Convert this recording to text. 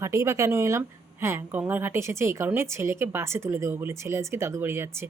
ঘাটেই বা কেন এলাম? হ্যাঁ, গঙ্গার ঘাটে এসেছে এই কারণে, ছেলেকে বাসে তুলে দেবো বলে। ছেলে আজকে দাদু বাড়ি যাচ্ছে।